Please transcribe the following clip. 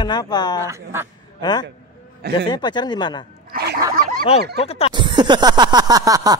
Kenapa? Hah? Biasanya pacaran di mana? Oh, kok ketawa?